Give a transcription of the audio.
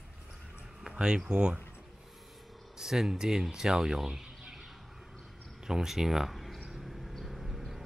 拍一波圣殿教友中心啊。